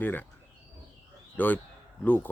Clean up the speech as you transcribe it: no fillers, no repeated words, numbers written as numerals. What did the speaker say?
นี่แหละ โดยลูก